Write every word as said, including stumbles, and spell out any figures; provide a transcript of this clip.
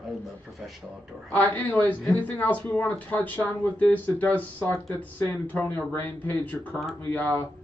In the professional outdoor. Uh, anyways, anything else we want to touch on with this? It does suck that the San Antonio Rampage are currently uh,